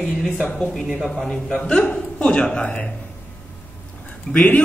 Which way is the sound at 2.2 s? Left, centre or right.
Left.